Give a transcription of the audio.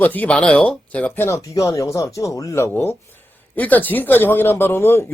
되게 많아요. 제가 펜 한번 비교하는 영상을 찍어서 올리려고. 일단 지금까지 확인한 바로는.